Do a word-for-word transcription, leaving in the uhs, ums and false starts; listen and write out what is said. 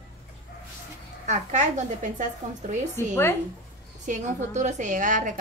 Acá es donde pensás construir si, Sí, pues. Si en un futuro se llegara a